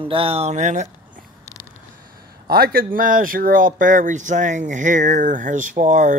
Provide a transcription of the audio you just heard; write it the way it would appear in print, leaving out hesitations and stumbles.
Down in it. I could measure up everything here as far